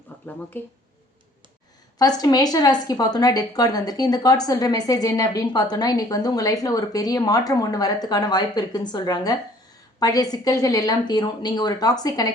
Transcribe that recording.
பார்க்கலாம். Okay, first மேஷ ராசிக்கு பார்த்தோன்னா டெத் கார்டு வந்திருக்கு. இந்த கார்டு சொல்கிற மெசேஜ் என்ன அப்படின்னு பார்த்தோன்னா, இன்னைக்கு வந்து உங்கள் லைஃப்பில் ஒரு பெரிய மாற்றம் ஒன்று வரத்துக்கான வாய்ப்பு இருக்குன்னு சொல்கிறாங்க. பழைய சிக்கல்கள் எல்லாம் தீரும். நீங்கள் ஒரு டாக்ஸிக் கனெக்ட்.